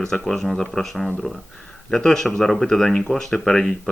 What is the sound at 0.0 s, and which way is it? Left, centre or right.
Speech, centre.